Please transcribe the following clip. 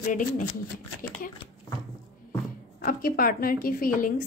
Reading नहीं है, ठीक है। आपके पार्टनर की फीलिंग्स।